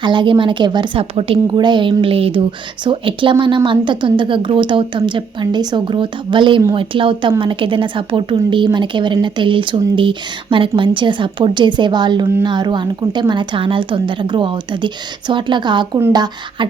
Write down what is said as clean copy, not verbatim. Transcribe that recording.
అలాగే మనకి ఎవరి సపోర్టింగ్ కూడా ఏం లేదు. సో ఎట్లా మనం అంత తొందరగా గ్రోత్ అవుతాం చెప్పండి? So growth అవ్వలేము. ఎట్లా అవుతాం? మనకి ఏదైనా సపోర్ట్ ఉండి, మనకి ఎవరైనా తెలిసి ఉండి, మనకు మంచిగా సపోర్ట్ చేసే వాళ్ళు ఉన్నారు అనుకుంటే మన ఛానల్ తొందరగా గ్రో అవుతుంది. సో అట్లా కాకుండా.